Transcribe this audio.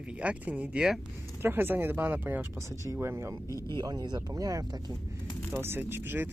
Actinidię. Trochę zaniedbana, ponieważ posadziłem ją i o niej zapomniałem w takim dosyć